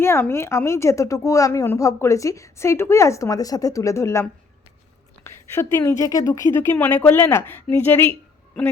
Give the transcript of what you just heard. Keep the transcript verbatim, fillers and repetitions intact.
আমি আমি যতটুকু আমি অনুভব করেছি সেইটুকুই আজ তোমাদের সাথে তুলে ধরলাম। সত্যি নিজেকে দুঃখী দুঃখী মনে করলে না নিজেরই মানে।